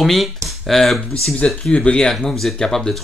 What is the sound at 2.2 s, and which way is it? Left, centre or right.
Speech, centre.